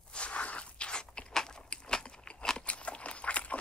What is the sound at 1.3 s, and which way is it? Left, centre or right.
Biting, centre.